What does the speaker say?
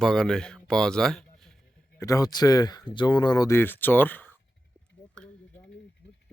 বাগানে পাওয়া যায়। এটা হচ্ছে যমুনা নদীর চর।